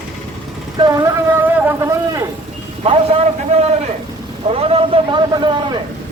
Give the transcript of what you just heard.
ఇక్కడ ఉండటం వల్ల కొంతమంది మాంసాహారం తినే వాళ్ళమే, రోగాలతో బాధపడే వాళ్ళమే.